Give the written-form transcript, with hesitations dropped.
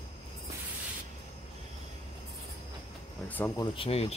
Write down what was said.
Like, so I'm going to change.